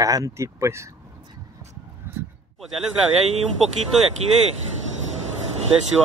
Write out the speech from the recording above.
Anti, pues. Pues ya les grabé ahí un poquito de aquí de Ciudad.